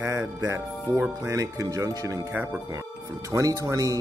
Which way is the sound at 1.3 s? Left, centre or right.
Right.